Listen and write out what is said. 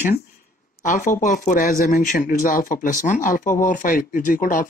Alpha power 4, as I mentioned, is alpha plus 1, alpha power 5 is equal to alpha.